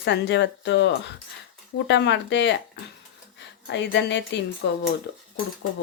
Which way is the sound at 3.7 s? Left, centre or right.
Left.